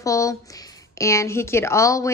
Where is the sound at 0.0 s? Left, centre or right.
Centre.